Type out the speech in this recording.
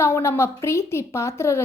ನಾವು ನಮ್ಮ ಪ್ರೀತಿ ಪಾತ್ರರ.